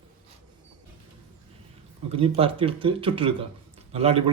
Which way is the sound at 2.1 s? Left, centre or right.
Centre.